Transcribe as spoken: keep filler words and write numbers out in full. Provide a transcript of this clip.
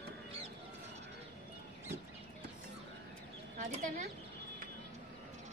ఆదితనా.